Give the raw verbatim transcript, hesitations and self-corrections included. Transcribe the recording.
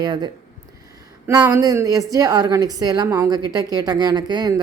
கிடையாது. நான் வந்து இந்த எஸ்ஜே ஆர்கானிக்ஸ் சேலம் அவங்கக்கிட்ட கேட்டேங்க, எனக்கு இந்த.